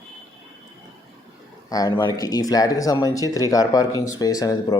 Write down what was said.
And మనకి ఈ ఫ్లాట్కి సంబంధించి 3 car parking space అనేది.